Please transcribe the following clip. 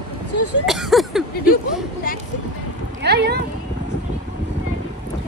Susu, did you book taxi? Yeah.